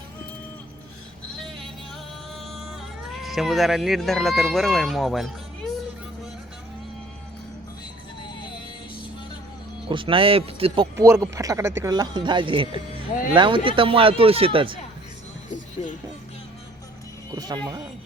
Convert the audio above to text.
शंभू जरा नीट धरला तर बरं होईल मोबाईल. कृष्णा ए, ते पोरग फटाकडा तिकडे लावून दाजे लावून तिथं माळ तुळशीतच. कृष्णा.